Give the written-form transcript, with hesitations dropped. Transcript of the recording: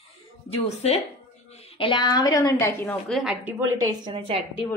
Juice. എല്ലാവരും ഒന്ന് ഉണ്ടാക്കി നോക്ക്, അടിപൊളി ടേസ്റ്റ് എന്ന് വെച്ചാൽ അടിപൊളി.